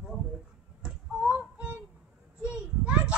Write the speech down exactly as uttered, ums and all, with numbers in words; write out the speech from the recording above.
O M G. That